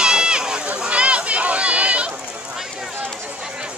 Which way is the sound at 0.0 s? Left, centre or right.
Right.